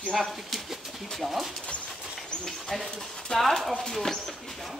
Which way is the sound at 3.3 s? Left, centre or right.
Left.